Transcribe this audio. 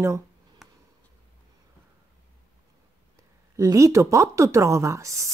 Lito Potto trova.